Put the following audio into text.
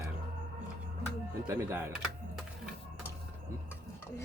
เป็นไปไม่ได้หรอก